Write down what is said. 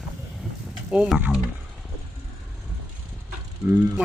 Oh.